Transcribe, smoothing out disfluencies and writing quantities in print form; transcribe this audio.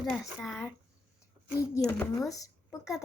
Arkadaşlar, videomuz bu kadar.